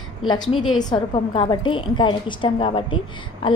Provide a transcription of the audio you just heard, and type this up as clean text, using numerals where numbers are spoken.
లక్ష్మీదేవి స్వరూపం కాబట్టి ఇంకా ఆయనకి ఇష్టం కాబట్టి.